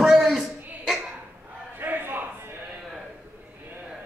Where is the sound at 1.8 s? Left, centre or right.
Right.